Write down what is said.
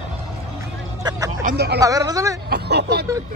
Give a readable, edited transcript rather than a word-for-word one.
A ver, pásale.